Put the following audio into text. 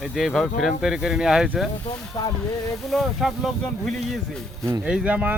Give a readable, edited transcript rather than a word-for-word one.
এই যে এইভাবে ফ্রেম তৈরি করে নেওয়া হয়েছে। প্রথম চালিয়ে এগুলো সব লোকজন ভুলে গিয়েছে। এই জামা।